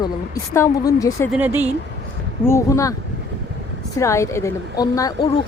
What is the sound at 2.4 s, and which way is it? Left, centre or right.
Speech, centre.